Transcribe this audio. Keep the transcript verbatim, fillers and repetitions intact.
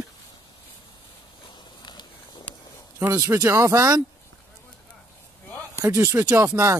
You want to switch it off, Anne? How do you switch off now?